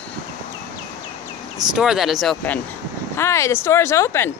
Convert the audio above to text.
The store that is open. Hi, the store is open.